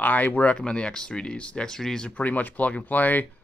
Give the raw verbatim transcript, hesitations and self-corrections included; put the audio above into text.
I recommend the X three Ds. The X three Ds are pretty much plug and play.